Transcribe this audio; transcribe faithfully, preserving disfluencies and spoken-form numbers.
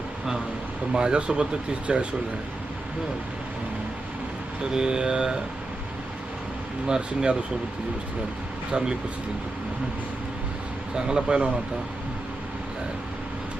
हां. पण माझ्यासोबत तर तीस चाळीस वेळ झाले. बरं. हं. तरी अं, नरसिंग यादवसोबत तिची कुस्ती झाली, चांगली कुस्ती झाली. चांगला पैलवान होता. काय.